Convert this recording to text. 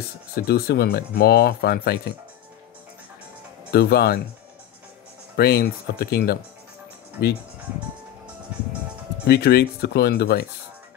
Seducing women more than fighting. Duvan, brains of the kingdom, recreates the cloning device.